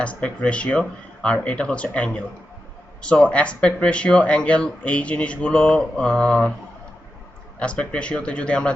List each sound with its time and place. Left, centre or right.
0.0 s speech: centre
7.6 s speech: centre